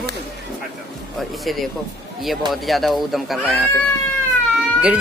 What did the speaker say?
और इसे देखो, ये बहुत ज़्यादा ऊधम कर रहा है यहाँ पे। गिर।